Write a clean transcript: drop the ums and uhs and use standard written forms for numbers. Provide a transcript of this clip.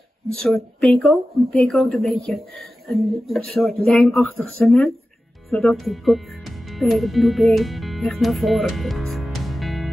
Een soort peco, een beetje een soort lijmachtig cement, zodat die kop bij de Blue Bay echt naar voren komt.